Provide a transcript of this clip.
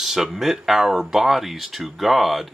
Submit our bodies to God.